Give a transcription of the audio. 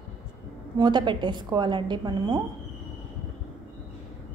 మూత పెట్టేసుకోవాలండి మనము.